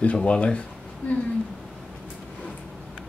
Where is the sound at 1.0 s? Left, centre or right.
Left.